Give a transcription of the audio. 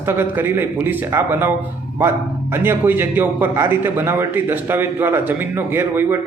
હસ્તગત કરી લઈ પોલીસે આ બનાવ બાદ અન્ય કોઈ જગ્યા ઉપર આ રીતે બનાવટી દસ્તાવેજ દ્વારા જમીનનો ગેરવહીવટ.